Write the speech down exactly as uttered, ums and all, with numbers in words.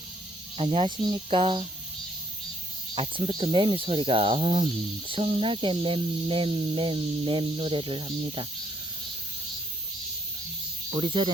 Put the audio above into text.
안녕하십니까. 아침부터 매미 소리가 엄청나게 맴맴맴맴 노래를 합니다. 우리 절에.